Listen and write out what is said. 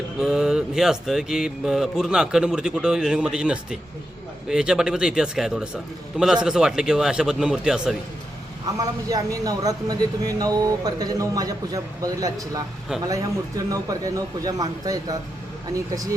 हे असतं की पूर्ण अखंड मूर्ती कुठं रेणुकामातेची नसते. याच्या पाठीमागचा इतिहास काय आहे थोडासा? तुम्हाला असं कसं वाटलं की बाबा अशा पद्धतीनं मूर्ती असावी? आम्हाला म्हणजे आम्ही नवरात्रमध्ये तुम्ही 9 प्रकारच्या 9 माझ्या पूजा बघितल्या आजचीला. मला ह्या मूर्तीवर 9 प्रकारच्या 9 पूजा मागता येतात आणि कशी.